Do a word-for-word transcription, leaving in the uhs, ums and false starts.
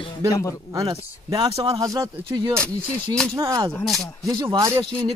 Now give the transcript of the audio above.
बिल्कुल। अहन हज़। ब्याक्ھ सवाल हज़रत छु यह, यह शीन छुना आज, यह वारियाह शीन।